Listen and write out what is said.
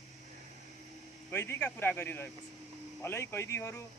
कैदीका कुरा गरिरहेको छ। भलै कैदीहरू।